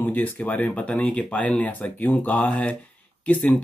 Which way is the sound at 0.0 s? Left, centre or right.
Left.